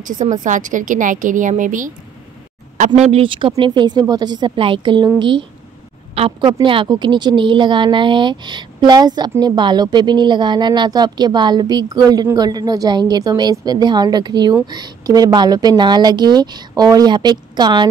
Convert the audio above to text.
अच्छे से मसाज करके नेक एरिया में भी। अब मैं ब्लीच को अपने फेस में बहुत अच्छे से अप्लाई कर लूँगी। आपको अपने आंखों के नीचे नहीं लगाना है, प्लस अपने बालों पे भी नहीं लगाना, ना तो आपके बाल भी गोल्डन गोल्डन हो जाएंगे। तो मैं इस पर ध्यान रख रही हूँ कि मेरे बालों पे ना लगे। और यहाँ पे कान।